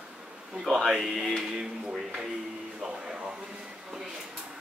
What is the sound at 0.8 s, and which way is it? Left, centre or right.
A woman's voice, centre.